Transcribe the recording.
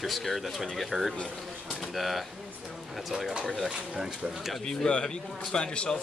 You're scared, that's when you get hurt, and that's all I got for you today. Thanks, Ben. Have you found yourself